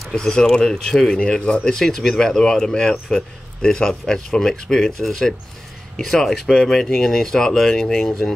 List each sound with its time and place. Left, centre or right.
0.1 s speech: centre
1.2 s speech: left